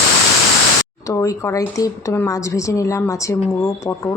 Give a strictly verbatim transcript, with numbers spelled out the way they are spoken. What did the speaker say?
তো ওই কড়াইতেই প্রথমে মাছ ভেজে নিলাম, মাছের মুড়ো, পটল।